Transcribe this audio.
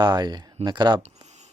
ายนะครับ